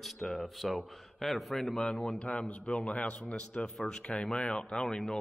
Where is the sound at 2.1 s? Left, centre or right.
Left.